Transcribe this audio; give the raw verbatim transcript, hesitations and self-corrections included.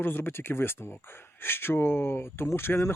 Можу зробити тільки висновок, що тому що я не.